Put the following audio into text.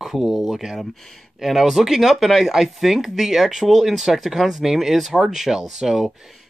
Cool look at him. And I was looking up, and I think the actual Insecticon's name is Hardshell, so